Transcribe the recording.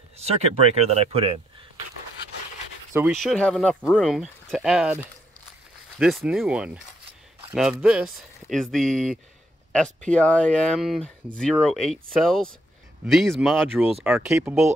Circuit breaker that I put in. So we should have enough room to add this new one. Now this is the SPIM 08 cells. These modules are capable